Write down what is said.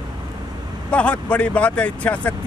बहुत बड़ी बात है इच्छा शक्ति।